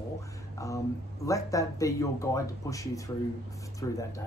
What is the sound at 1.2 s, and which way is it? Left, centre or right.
Speech, centre.